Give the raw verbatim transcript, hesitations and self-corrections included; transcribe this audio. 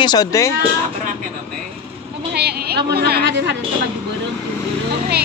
Sod teh. Kamu hayang Lamun lamun hadir-hadir teh baju beureum, beureum.